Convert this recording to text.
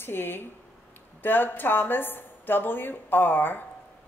T. Doug Thomas, W.R.